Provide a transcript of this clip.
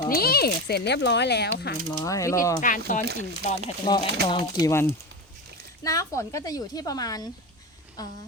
นี่เสร็จเรียบร้อยแล้วค่ะ เรียบร้อย วิธี รอ การตอนกิ่งตอนไผ่ รอ ตรงนี้ รอกี่วัน หน้าฝนก็จะอยู่ที่ประมาณ